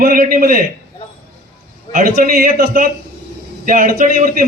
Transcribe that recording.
जीवनघडणीमध्ये अडचणी येत असतात, त्या अडचणीवरती.